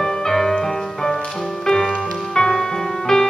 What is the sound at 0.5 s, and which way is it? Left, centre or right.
Music, left.